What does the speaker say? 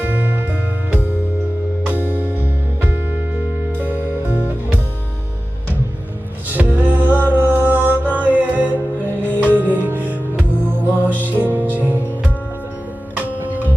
이제 알아 나의 할 일이 무엇인지.